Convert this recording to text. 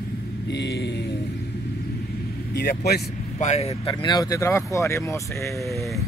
Y después, terminado este trabajo, haremos.